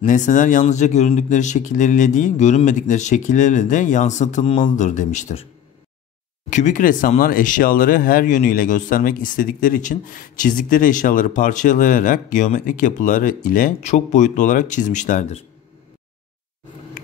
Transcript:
Nesneler yalnızca göründükleri şekilleriyle değil, görünmedikleri şekilleriyle de yansıtılmalıdır demiştir. Kübik ressamlar eşyaları her yönüyle göstermek istedikleri için çizdikleri eşyaları parçalayarak geometrik yapıları ile çok boyutlu olarak çizmişlerdir.